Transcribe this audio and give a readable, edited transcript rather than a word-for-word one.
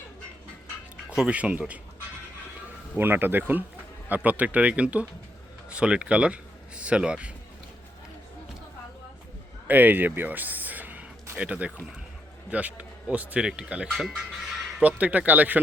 খুবই সুন্দর ওড়নাটা দেখুন। আর প্রত্যেকটারই কিন্তু সলিড কালার সালোয়ার। এই যে ভিউয়ার্স, এটা দেখুন, জাস্ট অস্থির একটি কালেকশন। প্রত্যেকটা কালেকশন।